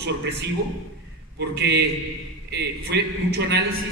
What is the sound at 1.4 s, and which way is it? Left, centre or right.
A woman's voice, right.